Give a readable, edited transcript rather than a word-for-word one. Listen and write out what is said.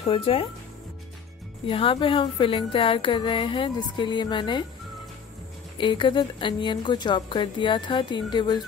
हो जाए। यहाँ पे हम फिलिंग तैयार कर रहे हैं, जिसके लिए मैंने एक अदद अनियन को चॉप कर दिया था, 3 टेबल।